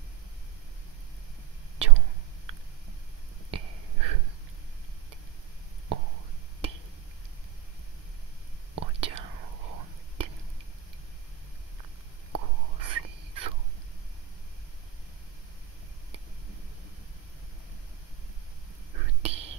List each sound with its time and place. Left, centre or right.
1.8 s whispering: right
3.4 s a sound: right
5.9 s a sound: right
8.7 s whispering: right
12.3 s whispering: right
18.9 s whispering: right